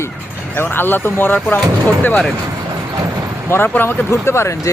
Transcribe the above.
এখন আল্লাহ তো মরার পর আমাকে ধরতে পারেন, মরার পর আমাকে ধরতে পারেন যে।